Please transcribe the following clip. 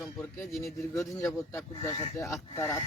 সম্পর্কে, যিনি দীর্ঘদিন যাবৎ ঠাকুরদার সাথে আত্মার।